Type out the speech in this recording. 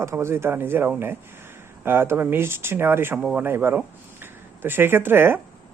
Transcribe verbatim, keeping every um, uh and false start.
অথবা যদি তারা নিজেরাও নেয়, তবে মিক্সড নেওয়ারই সম্ভাবনা এবারও। তো সেই ক্ষেত্রে।